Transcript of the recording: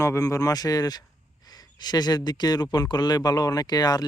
November মাসের শেষের দিকে রোপণ করলে ভালো। অনেকে।